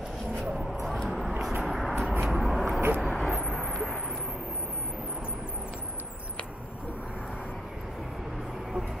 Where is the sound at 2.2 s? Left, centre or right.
Centre.